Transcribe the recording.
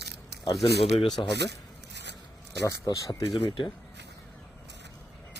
আর্জেন্টভাবে বেচা হবে। রাস্তার সাথে জমিটা।